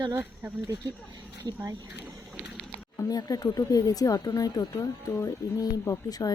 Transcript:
চলো এখন দেখি কি পাই। আমি একটা টোটো পেয়ে গেছি, অটো নয় টোটো। তো ইনি বকি।